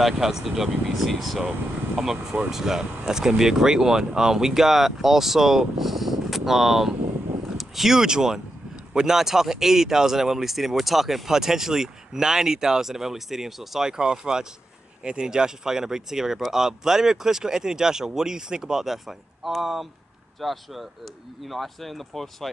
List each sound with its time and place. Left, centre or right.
0.0 s speech: centre